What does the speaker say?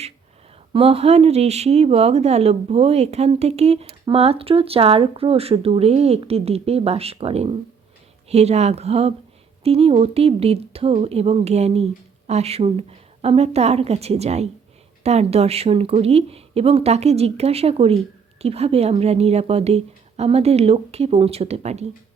মহান ঋষি বগদালভ্য এখান থেকে মাত্র 4 ক্রোশ দূরে একটি দ্বীপে বাস করেন। হে রাঘব, তিনি অতি বৃদ্ধ এবং জ্ঞানী। আসুন আমরা তার কাছে যাই, তার দর্শন করি এবং তাকে জিজ্ঞাসা করি কিভাবে আমরা নিরাপদে আমাদের লক্ষ্যে পৌঁছতে পারি।